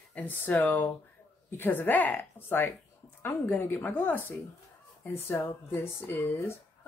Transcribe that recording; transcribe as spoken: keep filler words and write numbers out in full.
And so because of that, it's like, I'm gonna get my glossy. And so this is